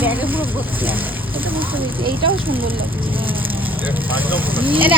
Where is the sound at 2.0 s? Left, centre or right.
Centre.